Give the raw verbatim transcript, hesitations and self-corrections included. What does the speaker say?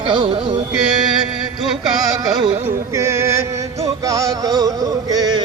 कौतुके तुका कौतुके तुका कौतुके.